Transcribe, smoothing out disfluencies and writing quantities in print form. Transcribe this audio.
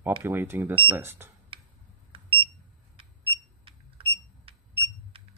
Populating this list.